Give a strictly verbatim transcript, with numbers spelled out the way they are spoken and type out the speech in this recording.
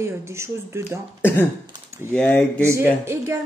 Des choses dedans. J'ai également